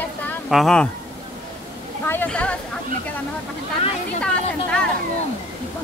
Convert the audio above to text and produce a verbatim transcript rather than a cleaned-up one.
Ajá. Ah, yo estaba, ah, me queda mejor para sentarme. Así estaba sentada.